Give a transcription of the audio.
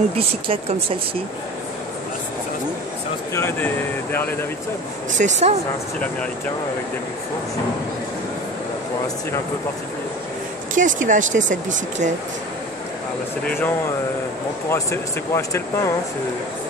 Une bicyclette comme celle-ci? C'est inspiré des Harley Davidson. C'est ça? C'est un style américain avec des longues fourches, pour un style un peu particulier. Qui est-ce qui va acheter cette bicyclette? Ah bah c'est les gens, bon, c'est pour acheter le pain, hein,